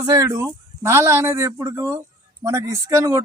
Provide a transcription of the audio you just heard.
Side నాలా అనేది ఎప్పుడు మనకి ఇసుకను.